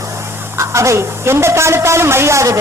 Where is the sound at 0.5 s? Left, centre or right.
Right.